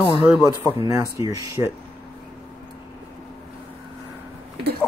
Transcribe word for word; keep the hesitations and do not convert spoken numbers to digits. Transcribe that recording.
Don't wanna hurt, but it's fucking nasty as shit.